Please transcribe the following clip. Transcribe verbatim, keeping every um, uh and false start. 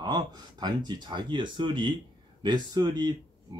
단지 자기의 썰이 내 썰이.